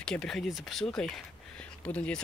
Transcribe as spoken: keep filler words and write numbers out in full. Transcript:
Я приходить за посылкой. Буду надеяться.